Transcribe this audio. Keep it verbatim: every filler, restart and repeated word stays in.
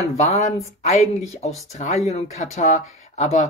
Waren es eigentlich Australien und Katar, aber